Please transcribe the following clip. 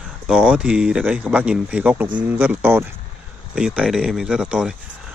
Đó thì đây các bác nhìn thấy gốc nó cũng rất là to này. Đây, như tay đây em ấy rất là to đây.